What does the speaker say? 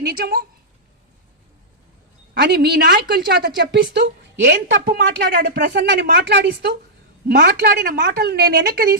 నిజము అని మీ నాయకుల చేత చెప్పిస్తూ, ఏం తప్పు మాట్లాడాడు ప్రసన్నని మాట్లాడిస్తూ, మాట్లాడిన మాటలు నేను వెనక్కి.